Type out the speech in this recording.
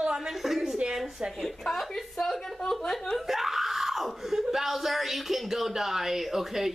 I'm in first and second. Kyle, you're so going to lose. No! Bowser, you can go die, okay?